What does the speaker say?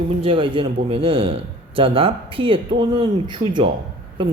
문제가 이제는 보면은 자, not P에 또는 Q죠. 그럼.